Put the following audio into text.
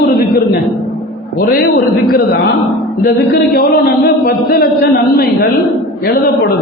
ஒரு திக்ருங்க, ஒரே ஒரு திக்ரு தான். இந்த திக்ருக்கு எவ்வளவு நன்மை? 10 லட்சம் நன்மைகள் எழுதப்படுது.